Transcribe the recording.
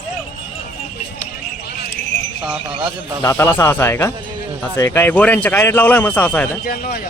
सहा सहा. दाताला सहा सहा आहे का? असं आहे काय? गोऱ्यांच्या काय रेट लावलाय मग? सहा सहा आहे का?